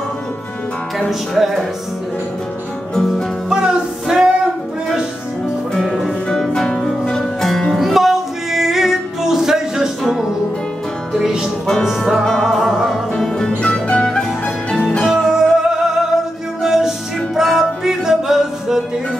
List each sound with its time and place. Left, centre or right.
0.9 s music: centre
2.9 s music: centre
3.4 s music: centre
5.9 s music: centre
6.2 s music: centre
11.1 s music: centre
12.4 s music: centre
13.1 s music: centre
15.2 s music: centre